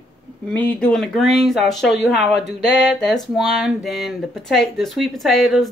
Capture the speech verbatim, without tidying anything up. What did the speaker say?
Me doing the greens, I'll show you how I do that. That's one. Then the potato, the sweet potatoes.